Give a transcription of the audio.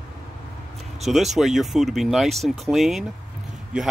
So this way your food will be nice and clean. You